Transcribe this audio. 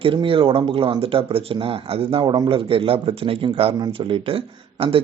கிருமிகள் உடம்புக்குள்ளே வந்துட்டா பிரச்சனை, அதுதான் உடம்புல இருக்க எல்லா பிரச்சனைக்கும் காரணம்னு சொல்லிட்டு அந்த